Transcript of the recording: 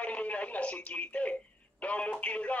ndenge nayaki na sécurité. Donc mokili eza.